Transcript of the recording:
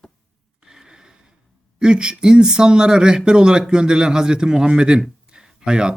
3. İnsanlara rehber olarak gönderilen Hazreti Muhammed'in hayatı.